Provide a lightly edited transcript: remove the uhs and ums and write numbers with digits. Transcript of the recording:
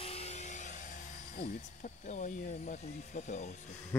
Oh, jetzt packt aber hier Marco die Flotte aus.